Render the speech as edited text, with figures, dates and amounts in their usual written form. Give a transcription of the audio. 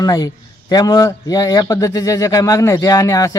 नाही. त्यामुळं या या पद्धतीच्या ज्या काही मागण्या आहेत त्या आणि अशा.